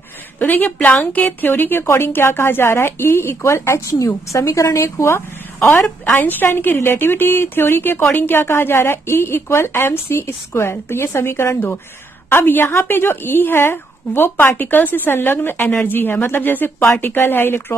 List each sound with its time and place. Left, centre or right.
0.4 s speech: left